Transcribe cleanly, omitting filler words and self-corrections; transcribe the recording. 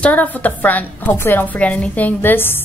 Start off with the front. Hopefully I don't forget anything. This